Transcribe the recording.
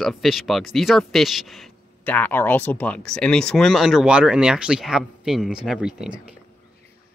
Of fish bugs. These are fish that are also bugs, and they swim underwater and they actually have fins and everything.